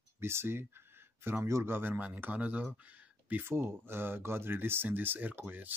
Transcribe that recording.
BC from your government in Canada before God releasing this earthquake.